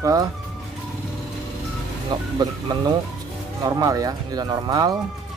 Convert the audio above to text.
Ke menu normal ya, ini udah normal.